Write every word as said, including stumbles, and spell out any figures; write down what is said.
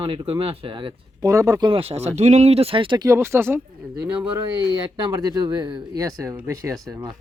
একটু কমে আসে আগে। পড়ার পর কমে আসে। আচ্ছা, দুই নং ইটের সাইজটা কি অবস্থা আছে? দুই নম্বর ওই এক নম্বর যেটু ইয়ে আছে, বেশি আছে।